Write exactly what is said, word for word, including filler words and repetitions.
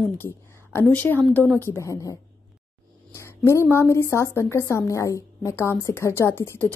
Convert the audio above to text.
की। अनुषे हम दोनों की बहन है। मेरी माँ मेरी सास बनकर सामने आई। मैं काम से घर जाती थी तो।